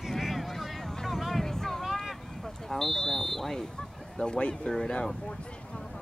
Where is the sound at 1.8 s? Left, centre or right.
Centre.